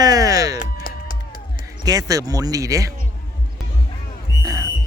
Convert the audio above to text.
อ แกเสิร์ฟหมุนดีเด้